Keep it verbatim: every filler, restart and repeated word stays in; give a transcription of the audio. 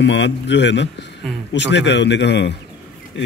हमाद जो है ना, उसने कहा, उन्होंने कहा हाँ।